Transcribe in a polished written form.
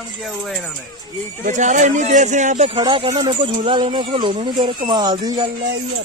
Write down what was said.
किया हुआ है इन्होंने। ये बेचारा इतनी देर से यहाँ पे खड़ा करना, मेरे को झूला लेना, उसको लेने नहीं दे रहे। कमाल दी गल है यार।